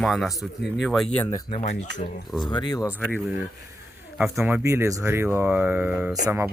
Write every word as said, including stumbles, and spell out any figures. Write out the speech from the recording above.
Нема нас тут ні, ні воєнних, нема нічого. Згоріло, згоріли автомобілі, згоріла е, сама.